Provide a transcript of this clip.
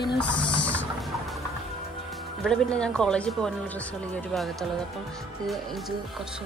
ഇവിടെ പിന്നെ ഞാൻ കോളേജിൽ പോകാനുള്ള ഡ്രസ്സുകൾ ഈ ഒരു ഭാഗത്തുള്ളത്. അപ്പം ഇത് കുറച്ച്.